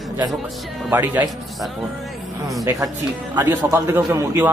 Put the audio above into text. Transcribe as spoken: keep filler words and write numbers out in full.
যাই হোক, ওর বাড়ি যাই, তারপর দেখাচ্ছি। আজকে সকাল থেকে ওকে মুরগি।